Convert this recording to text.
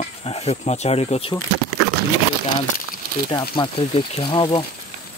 रुखमा चढेको छु। एउटा आँप मात्रै देखियो। अब।